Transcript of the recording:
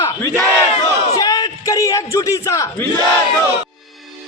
शेतकरी एकजुटीचा.